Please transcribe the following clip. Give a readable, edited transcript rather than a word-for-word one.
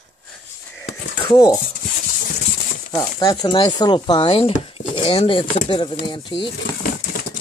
Cool. Well, that's a nice little find, and it's a bit of an antique.